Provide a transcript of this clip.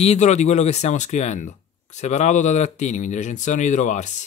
Titolo di quello che stiamo scrivendo, separato da trattini, quindi recensione di Trovarsi.